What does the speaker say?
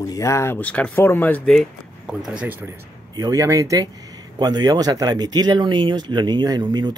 Comunidad, buscar formas de contar esas historias. Y obviamente, cuando íbamos a transmitirle a los niños en un minuto.